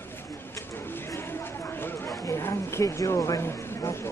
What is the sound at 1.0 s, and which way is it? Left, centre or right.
Chatter, left.